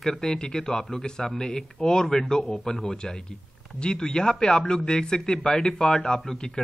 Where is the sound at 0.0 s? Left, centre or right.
Centre.